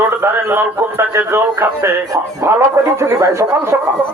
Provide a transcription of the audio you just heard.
Road ধারে নলকূপটাকে জল খাতে। ভালো করেছিলি ভাই, সকাল সকাল।